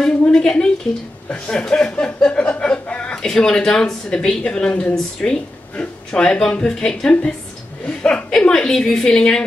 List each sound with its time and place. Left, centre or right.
0.0 s a woman's voice: centre
2.6 s chuckle: left
3.3 s a woman's voice: centre
6.4 s a woman's voice: centre